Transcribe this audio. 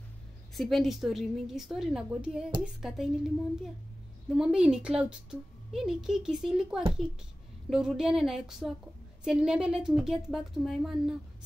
Sipendi story mingi. Story na Godi, mi sikatai, nilimwambia. Nilimwambia hii ni clout tu. Hii ni kiki, si ilikuwa kiki. Ndio urudiane na ex wako. Si aliniambia, "Let me get back to my man now."